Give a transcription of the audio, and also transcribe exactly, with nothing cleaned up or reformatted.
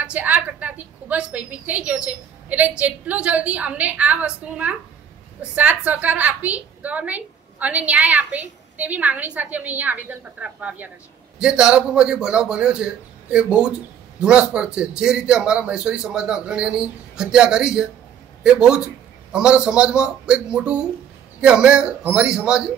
છે. આ ઘટનાથી ખૂબ જ ભયભીત થઈ ગયો છે, એટલે જેટલો જલ્દી અમને આ વસ્તુમાં સાથ સહકાર આપી ગવર્મેન્ટ અને ન્યાય આપે તેવી માંગણી સાથે અમે અહીંયા આવેદનપત્ર આપવા આવ્યા છે. જે તારાપુરમાં જે બનાવ બન્યો છે એ બહુ જ ધૃણાસ્પદ છે. જે રીતે અમારા મહેશ્વરી સમાજના અગ્રણીઓની હત્યા કરી છે એ બહુ જ અમારા સમાજમાં એક મોટું કે અમે અમારી સમાજ.